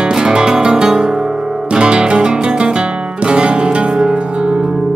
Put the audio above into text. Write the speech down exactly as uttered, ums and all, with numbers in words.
(no speech)